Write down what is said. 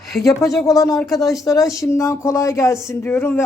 Yapacak olan arkadaşlara şimdiden kolay gelsin diyorum ve